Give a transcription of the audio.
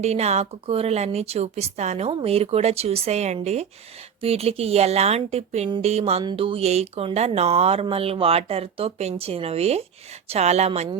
ఆకుకూరలన్నీ చూపిస్తాను, మీరు కూడా చూసేయండి. వీటికి ఎలాంటి పిండి మందు వేయకుండా నార్మల్ వాటర్తో పెంచినవి. చాలా మంచి.